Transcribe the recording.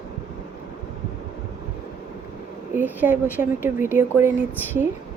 রিক্সায় বসে আমি একটু ভিডিও করে নিচ্ছি।